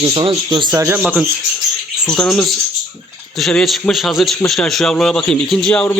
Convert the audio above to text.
Gün sonra göstereceğim. Bakın sultanımız dışarıya çıkmış, hazır çıkmışken şu yavrulara bakayım. İkinci yavru.